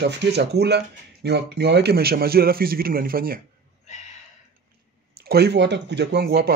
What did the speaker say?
Tafutie chakula, niwaweke maisha mazuri, alafu hizi vitu mnanifanyia. Kwa hivyo hata kukuja kwangu hapa.